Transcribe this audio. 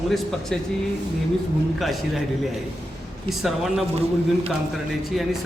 काँग्रेस पक्षाची नेहमीच भूमिका अशी राहिलेली आहे की सर्वांना बरोबर घेऊन काम करण्याची आणि.